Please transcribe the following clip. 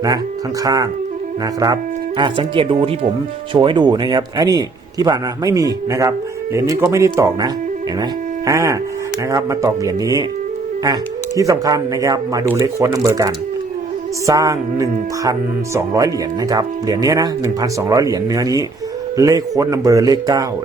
นะข้างๆนะครับสังเกตดูที่ผมโชว์ให้ดูนะครับไอ้นี่ที่ผ่านมาไม่มีนะครับเหรียญนี้ก็ไม่ได้ตอกนะเห็นไหม นะครับ มาตอกเหรียญนี้ อ่ะที่สำคัญนะครับมาดูเลข code number กัน สร้าง 1,200 เหรียญนะครับเหรียญนี้นะ 1,200 เหรียญเนื้อนี้ เลข code number เลข 9